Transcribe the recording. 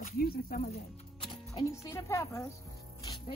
Using some of them. And you see the peppers. They